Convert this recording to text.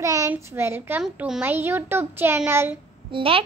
Friends, welcome to my YouTube channel. Let's